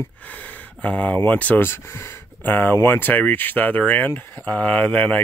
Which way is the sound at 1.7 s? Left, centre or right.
Left.